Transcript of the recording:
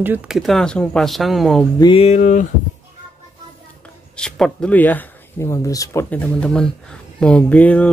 Lanjut kita langsung pasang mobil sport dulu ya. Ini mobil sport nih teman-teman, mobil.